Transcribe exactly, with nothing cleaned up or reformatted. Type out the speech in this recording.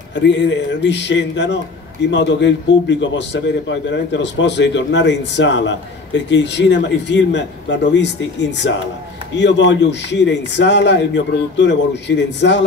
Riscendano, di modo che il pubblico possa avere poi veramente lo sforzo di tornare in sala, perché i cinema, i film vanno visti in sala. Io voglio uscire in sala, il mio produttore vuole uscire in sala.